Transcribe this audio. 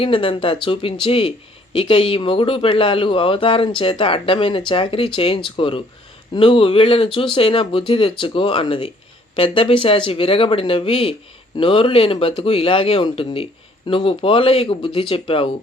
జరిగినదంతా చూపించి, ఇక ఈ మొగుడు పెళ్ళాలు అవతారం చేత అడ్డమైన చాకరీ చేయించుకోరు. నువ్వు వీళ్లను చూసైనా బుద్ధి తెచ్చుకో అన్నది. పెద్ద పిశాచి విరగబడి నవ్వి, నోరు లేని బతుకు ఇలాగే ఉంటుంది. నువ్వు పోలయ్యకు బుద్ధి చెప్పావు.